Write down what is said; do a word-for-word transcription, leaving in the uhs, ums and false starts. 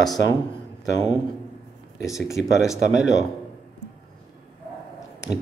Então, esse aqui parece estar melhor.